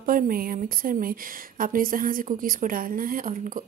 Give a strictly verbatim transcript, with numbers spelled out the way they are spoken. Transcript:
Chopper में या mixer में आपने इस तरह से कुकीज़ को डालना है और उनको।